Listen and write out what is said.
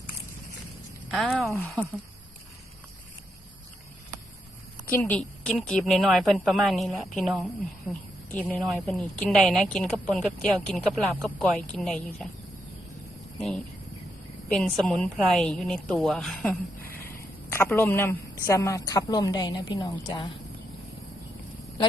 อ้าว กินดิ กินกีบน้อยๆ เพิ่นประมาณนี้แหละพี่น้อง นี่ กีบน้อยๆ เพิ่นนี่กินได้นะ กินกับป่นกับแจ่ว กินกับลาบกับก้อยกินได้อยู่จ้ะ นี่ เป็นสมุนไพรอยู่ในตัว ขับลมนำ สามารถขับลมได้นะพี่น้องจ้า